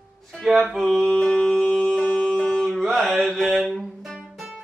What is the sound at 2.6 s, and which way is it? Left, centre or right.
Music, centre.